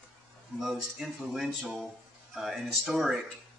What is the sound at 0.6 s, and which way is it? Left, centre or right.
Speech, centre.